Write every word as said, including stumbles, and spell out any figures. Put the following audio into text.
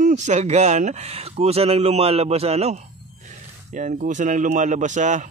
Sagana. Kusa nang lumalabas ano. Yan, kusa nang lumalabas sa.